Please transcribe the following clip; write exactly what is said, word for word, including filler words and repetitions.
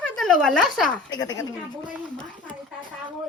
Dalawa lasa. Teka, teka, teka.